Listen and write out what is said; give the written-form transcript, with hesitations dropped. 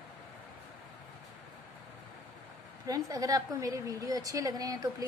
Friends, अगर आपको मेरे वीडियो अच्छे लग रहे हैं तो प्लीज़।